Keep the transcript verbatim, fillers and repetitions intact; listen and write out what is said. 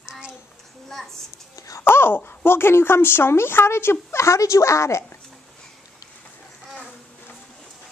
I plussed. Oh, well, can you come show me? How did you, how did you add it? Um.